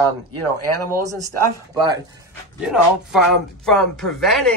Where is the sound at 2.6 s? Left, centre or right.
Centre.